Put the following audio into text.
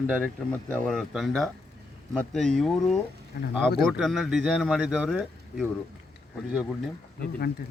Director ಮತ್ತು ಅವರ ತಂಡ ಮತ್ತು ಇವರು ಆ ಬೋಟನ್ನು ಡಿಸೈನ್ ಮಾಡಿದವರೇ ಇವರು. What is your good name?